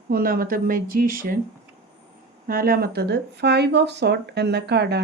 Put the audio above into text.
മൂന്നാമത്തെ മജീഷ്യൻ, നാലാമത്തത് five of sword എന്ന കാർഡാണ്.